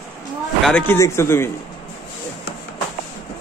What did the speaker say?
কারে কি দেখছো তুমি?